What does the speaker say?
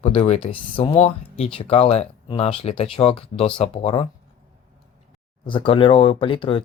Подивитись сумо і чекали наш літачок до Саппоро. За кольоровою палітрою.